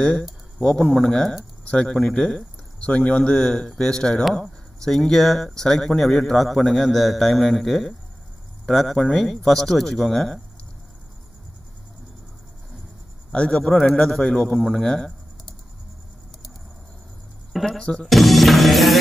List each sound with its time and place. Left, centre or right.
0.6 s speech: centre
2.8 s speech: left; by 10.4 s centre
13.3 s speech: left
17.5 s a sound: centre
17.7 s speech: centre
18.0 s music: centre